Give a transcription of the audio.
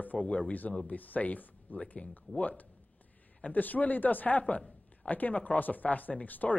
Therefore, we're reasonably safe licking wood. And this really does happen. I came across a fascinating story.